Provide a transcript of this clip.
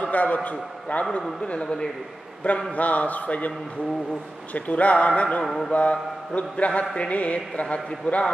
కావచ్చు, రాముడు ముందు నిలవలేడు. బ్రహ్మా స్వయంభూ చతురాననోవా రుద్ర త్రినేత్ర త్రిపురా.